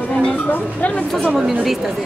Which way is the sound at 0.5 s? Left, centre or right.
Left.